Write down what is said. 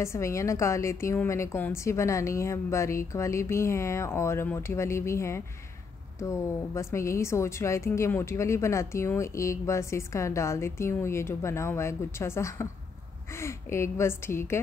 सेवइयाँ निकाल लेती हूँ। मैंने कौन सी बनानी है, बारीक वाली भी हैं और मोटी वाली भी हैं, तो बस मैं यही सोच रही, I think ये मोटी वाली बनाती हूँ। एक बस इसका डाल देती हूँ, ये जो बना हुआ है गुच्छा सा एक बस ठीक है।